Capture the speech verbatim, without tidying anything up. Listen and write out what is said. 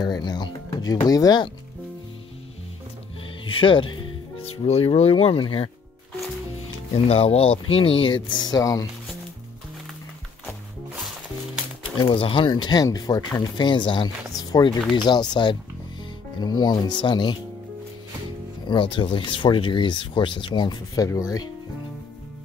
Right now. Would you believe that? You should. It's really, really warm in here. In the Walipini, it's um, it was a hundred and ten before I turned the fans on. It's forty degrees outside and warm and sunny. Relatively. It's forty degrees. Of course, it's warm for February.